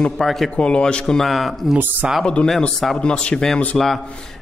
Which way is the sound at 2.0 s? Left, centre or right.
Right.